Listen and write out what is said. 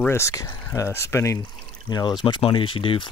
Risk spending, you know, as much money as you do.